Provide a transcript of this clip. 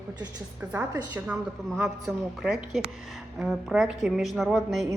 Хочу ще сказати, що нам допомагав в цьому проєкті Міжнародний.